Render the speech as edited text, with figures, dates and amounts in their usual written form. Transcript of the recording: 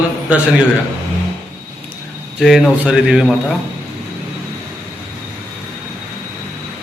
दर्शन घेऊया. जय नवसारी देवी माता.